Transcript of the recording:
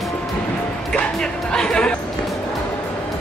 ガッてやってた。